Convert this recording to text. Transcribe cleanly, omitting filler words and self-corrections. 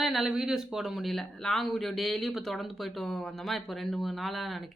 என்னால் வீடியோஸ் போட முடியல. லாங் வீடியோ டெய்லியும் இப்போ தொடர்ந்து போயிட்டு வந்தோமா, இப்போ 2-3 நாளாக நினைக்கிறேன்.